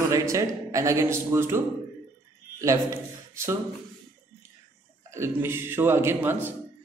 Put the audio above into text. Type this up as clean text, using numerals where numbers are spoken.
Right side and again it goes to left. So let me show again once.